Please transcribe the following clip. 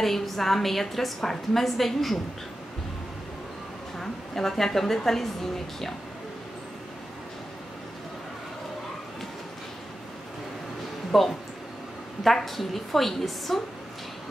Usar a meia 3/4, mas veio junto, tá? Ela tem até um detalhezinho aqui, ó. Bom, da Kili foi isso.